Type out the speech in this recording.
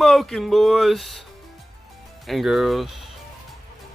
Smoking, boys and girls.